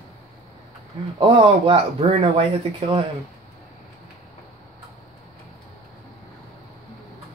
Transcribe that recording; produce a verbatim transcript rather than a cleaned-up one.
Oh, wow, Bruno, why you have to kill him?